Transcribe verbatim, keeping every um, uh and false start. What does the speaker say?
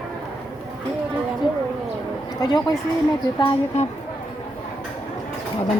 ก็ยกไปสิแม่ถือตาอยู่ครับ เอาบัน